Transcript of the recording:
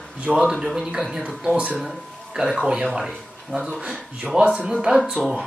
སྦྱོར་བ་དང་འབྲས་བུ་གཉིས་ཀ་སྔོན་དུ་གཏོང་ཟེར་ན་དཀའ་ལས་ཁག་པོ་ཡོད་མ་རེད། ང་ཚོ་སྦྱོར་བ་ཟེར་ན་ད་གཙོ་བོ།